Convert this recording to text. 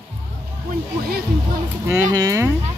Uhum.